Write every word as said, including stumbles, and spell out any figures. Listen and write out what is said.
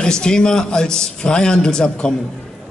Thema als Freihandelsabkommen.